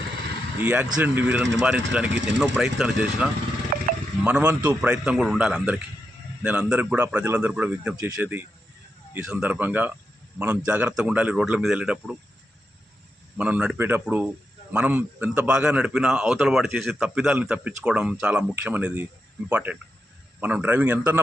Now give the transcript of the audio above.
ఈ యాక్సిడెంట్ నివారించడానికి ఎన్నో ప్రయత్నాలు చేసినా మనవంతు ప్రయత్నం కూడా ఉండాలి అందరికీ. నేను అందరికి కూడా, ప్రజలందరికీ కూడా విజ్ఞప్తి చేసేది ఈ సందర్భంగా, మనం జాగ్రత్తగా ఉండాలి. రోడ్ల మీద వెళ్ళేటప్పుడు, మనం నడిపేటప్పుడు, మనం ఎంత బాగా నడిపినా అవతల వాడు చేసే తప్పిదాలని తప్పించుకోవడం చాలా ముఖ్యమనేది ఇంపార్టెంట్. మనం డ్రైవింగ్ ఎంతన్నా.